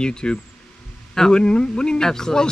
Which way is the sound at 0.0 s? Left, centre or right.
Left.